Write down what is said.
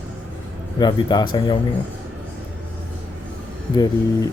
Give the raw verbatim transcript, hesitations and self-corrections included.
Grabe taas ang Yao Ming, oh. Very.